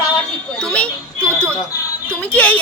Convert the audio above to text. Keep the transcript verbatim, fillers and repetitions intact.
তুমি তু- তু- তুমি কি এই?